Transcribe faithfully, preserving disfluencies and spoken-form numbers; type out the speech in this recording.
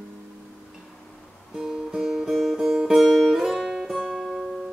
(no speech)